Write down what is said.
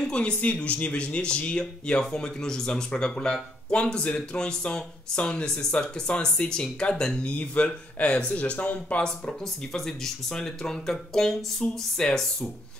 Conhecido os níveis de energia e a forma que nós usamos para calcular quantos eletrões são necessários, que são aceitos em cada nível, você já está a um passo para conseguir fazer dispersão eletrônica com sucesso.